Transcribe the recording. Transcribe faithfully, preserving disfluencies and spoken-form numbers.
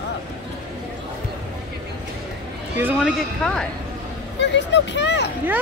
He doesn't want to get caught. There is no cat. Yeah.